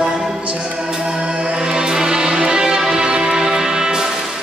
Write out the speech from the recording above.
ใจ